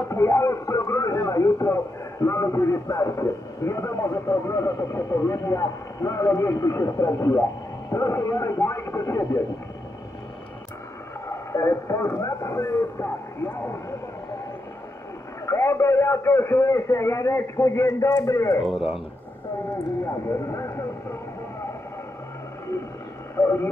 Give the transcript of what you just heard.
Ale w prognozie na jutro mamy 19. Wiadomo, że prognoza to przepowiednia, no ale niechby się sprawdziła. Proszę, Jarek, Mike do ciebie. To znaczy tak, ja używam. Kogo ja tu słyszę? Jareczku, dzień dobry. O rany. Pełnym wymiarze. Zresztą.